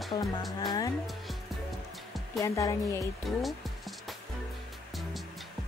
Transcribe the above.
Kelemahan diantaranya yaitu.